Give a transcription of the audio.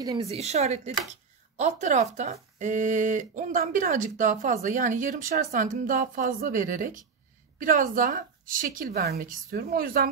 Filemizi işaretledik. Alt tarafta ondan birazcık daha fazla, yani yarımşar santim daha fazla vererek biraz daha şekil vermek istiyorum. O yüzden